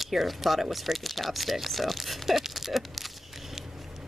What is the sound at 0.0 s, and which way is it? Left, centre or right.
Speech, centre.